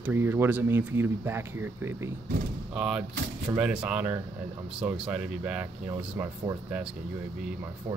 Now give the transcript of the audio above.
3 years. What does it mean for you to be back here at UAB? Tremendous honor, and I'm so excited to be back. You know, this is my fourth desk at UAB, my fourth.